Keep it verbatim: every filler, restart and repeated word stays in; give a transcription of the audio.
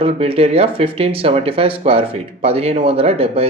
Built area fifteen seventy five square feet, పదిహేను వందల డెబ్బై.